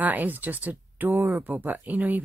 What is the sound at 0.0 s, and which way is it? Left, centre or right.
Speech, right.